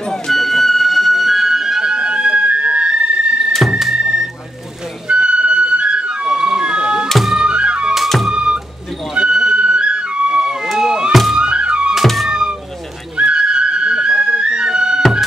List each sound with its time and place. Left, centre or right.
0.1 s music: centre; by 7.1 s right
7.1 s music: centre
7.3 s music: right
11.1 s music: centre
11.3 s music: right
12.3 s vehicle: right
13.2 s music: right